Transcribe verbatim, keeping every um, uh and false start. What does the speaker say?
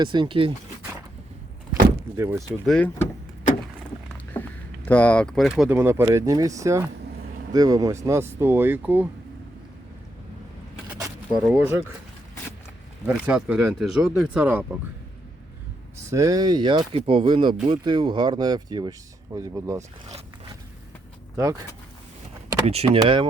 Сенький. Йдемо сюди. Так, переходимо на переднє місця. Дивимось на стойку. Порожок. Дверцятка, гляньте, жодних царапок. Все як і повинно бути в гарній автівочці. Ось, будь ласка. Так. Відчиняємо.